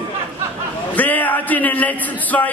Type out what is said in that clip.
Wer hat in den letzten 2